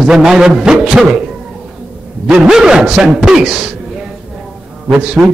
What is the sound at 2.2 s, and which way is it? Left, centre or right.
A man's voice, centre.